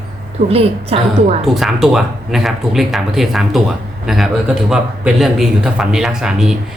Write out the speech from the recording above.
ถูกเลขสามตัว ถูก 3 ตัวนะครับ ถูกเลขต่างประเทศ 3 ตัวนะครับเออก็ถือว่าเป็นเรื่องดีอยู่ถ้าฝันในลักษณะนี้